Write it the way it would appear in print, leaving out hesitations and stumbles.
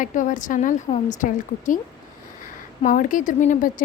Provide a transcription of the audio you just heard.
Back to our channel home style cooking. మామిడికాయ తురిమిన పచ్చడి.